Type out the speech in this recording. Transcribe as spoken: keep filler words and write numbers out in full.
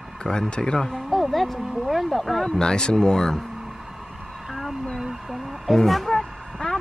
Go ahead and take it off. Oh, that's warm, but like Nice and warm. I'm Mm. Remember,